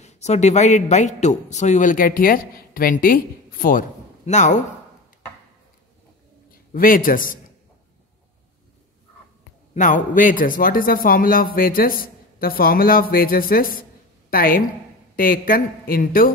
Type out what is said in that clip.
So divide it by 2. So you will get here 24. Now wages. Now wages. What is the formula of wages? The formula of wages is time taken into